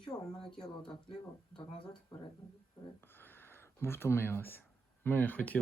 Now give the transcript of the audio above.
Що, у мене тіло так ліво, так назад, вперед, назад, вперед. Бо втомилась. Ми хотіли.